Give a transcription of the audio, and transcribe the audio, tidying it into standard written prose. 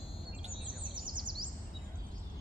(no speech)